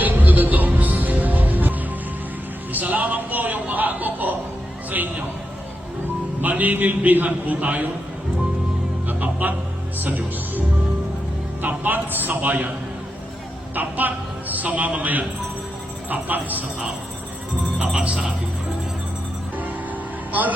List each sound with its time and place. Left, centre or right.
0.0 s music: right
2.7 s music: right
4.9 s a sound: right
6.4 s speech: right
9.0 s music: right
11.6 s a sound: right
13.7 s a man's voice: right
17.7 s speech: right